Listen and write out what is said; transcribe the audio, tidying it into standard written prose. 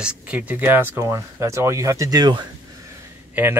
Just keep the gas going. That's all you have to do. And